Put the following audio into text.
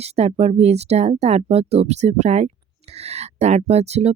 তারপর ভেজ ডাল, তারপর তোপসে ফ্রাই, তারপর ছিল।